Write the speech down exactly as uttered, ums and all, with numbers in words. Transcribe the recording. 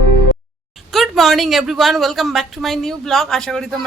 Good morning everyone, welcome back to my new blog. আশা করি তোমরা।